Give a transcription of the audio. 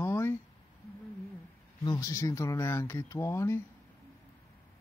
Noi. Non si sentono neanche i tuoni.